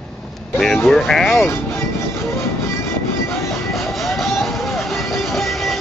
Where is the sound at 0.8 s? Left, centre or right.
Centre.